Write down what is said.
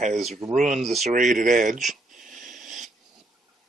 Has ruined the serrated edge.